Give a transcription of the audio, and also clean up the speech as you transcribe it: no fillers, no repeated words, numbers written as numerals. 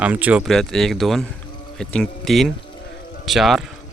आमची कोपऱ्यात एक, दोन, I think तीन, चार.